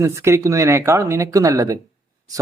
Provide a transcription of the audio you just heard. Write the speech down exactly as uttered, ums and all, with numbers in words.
നിസ്കരിക്കുന്നതിനേക്കാൾ നിനക്ക് നല്ലത്.